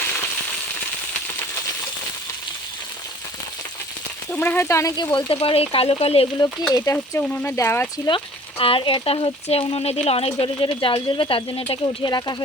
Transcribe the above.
তোমরা হয়তো অনেকে বলতে পারো এই কালো কালো এগুলো কি? এটা হচ্ছে উনুনে দেওয়া ছিল, আর এটা হচ্ছে উনুনে দিলে অনেক জোরে জোরে জাল জ্বলবে, তার জন্য এটাকে উঠিয়ে রাখা।